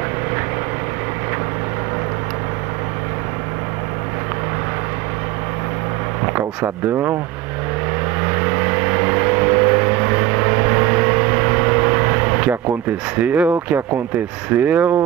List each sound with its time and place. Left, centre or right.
6.2 s a sound: right
8.2 s vehicle: right
13.1 s speech: right